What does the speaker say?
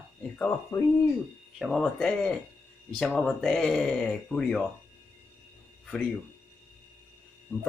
E ficava frio, chamava até curió, frio. Então.